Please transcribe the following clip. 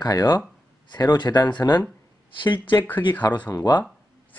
하여 세로 재단선은 실제 크기 가로선과